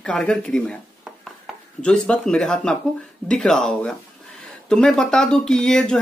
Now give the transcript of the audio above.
कारगर क्रीम है जो इस वक्त मेरे हाथ में आपको दिख रहा होगा। तो मैं बता दूं कि ये जो